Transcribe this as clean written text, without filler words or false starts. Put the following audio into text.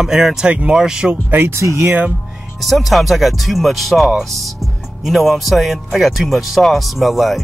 I'm Aaron Tank Marshall, ATM, and sometimes I got too much sauce. You know what I'm saying? I got too much sauce in my life.